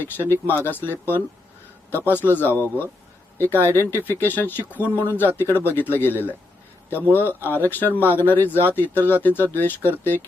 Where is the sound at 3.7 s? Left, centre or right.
Left.